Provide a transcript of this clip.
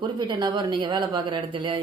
குறிப்பிட்ட நபர் நீங்கள் வேலை பார்க்குற இடத்துல.